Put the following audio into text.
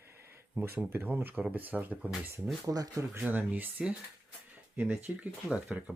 Мусимо підгоночка робиться завжди по місці. Ну і колектор вже на місці. І не тільки колектор, яка.